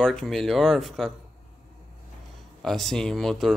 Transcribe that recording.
Torque melhor, ficar assim, o motor.